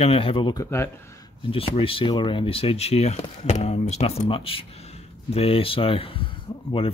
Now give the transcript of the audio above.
Going to have a look at that and just reseal around this edge here. There's nothing much there, so whatever.